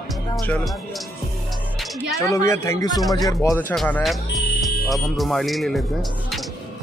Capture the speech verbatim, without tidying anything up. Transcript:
चलो चलो भैया, thank you so much यार, बहुत अच्छा खाना है यार। अब हम रुमाली ले लेते हैं।